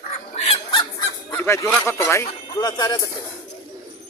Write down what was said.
এটি ভাই জোড়া কত ভাই? জোড়া 4000 টাকা।